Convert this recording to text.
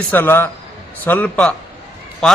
ಸಲ ಸ್ವಲ್ಪ.